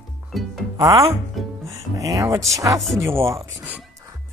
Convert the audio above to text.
啊？哎呀，我掐死你我！